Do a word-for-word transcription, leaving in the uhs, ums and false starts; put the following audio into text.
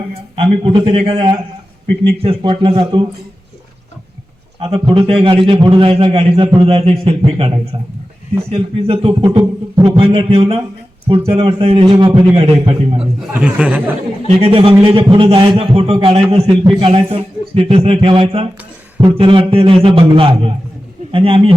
आम्ही कुठंतरी एखाद्या पिकनिकच्या स्पॉटला जातो. आता पुढे त्या गाडीच्या पुढे जायचा, गाडीचा पुढे जायचा, एक सेल्फी काढायचा. ती सेल्फीचा तो फोटो प्रोफाईलला ठेवला, पुढच्याला वाटतं हे बापाची गाडी आहे पाठीमागे. एखाद्या बंगल्याच्या पुढे जायचा, फोटो काढायचा, सेल्फी काढायचा, स्टेटसला ठेवायचा, पुढच्याला वाटतं याचा बंगला आहे. आणि आम्ही.